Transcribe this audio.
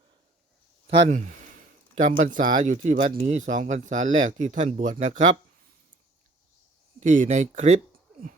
ท่าน จำพรรษาอยู่ที่วัดนี้2 พรรษาแรกที่ท่านบวชนะครับ ที่ในคลิป